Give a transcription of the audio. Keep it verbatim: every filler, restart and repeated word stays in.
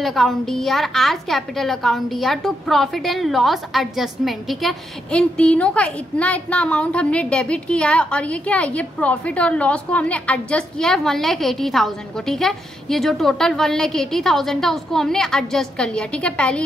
Account D R, R's capital account D R to profit and loss adjustment, ठीक है। इन तीनों का इतना इतना अमाउंट हमने डेबिट किया है और ये क्या है, ये प्रॉफिट और लॉस को हमने एडजस्ट किया है one lakh eighty thousand को, ठीक है। ये जो total one lakh eighty thousand था उसको हमने एडजस्ट कर लिया, ठीक है। पहली।